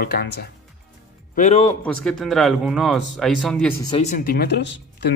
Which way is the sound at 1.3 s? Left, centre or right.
Left.